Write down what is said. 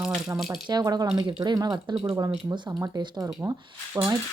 இருக்கும். நம்ம பச்சையாக கூட குழம்பு வைக்கிறத விட இது மாதிரி வத்தல் போட்டு குழம்பு வைக்கும்போது செம்ம டேஸ்ட்டாக இருக்கும். ஒரு மாதிரி.